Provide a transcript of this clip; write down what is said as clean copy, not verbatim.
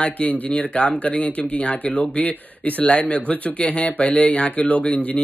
के इंजीनियर काम करेंगे, क्योंकि यहाँ के लोग भी इस लाइन में घुस चुके हैं। पहले यहाँ के लोग इंजीनियर।